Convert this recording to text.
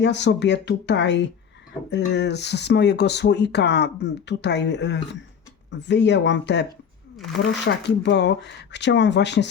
Ja sobie tutaj z mojego słoika tutaj wyjęłam te groszaki, bo chciałam właśnie.